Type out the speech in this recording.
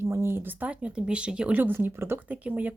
Мені її достатньо, тим більше є улюблені продукти, якими я